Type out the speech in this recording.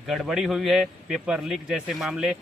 गड़बड़ी हुई है, पेपर लीक जैसे मामले।